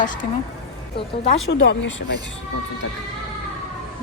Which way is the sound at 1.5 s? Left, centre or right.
Left.